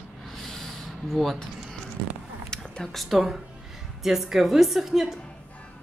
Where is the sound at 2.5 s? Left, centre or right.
Centre.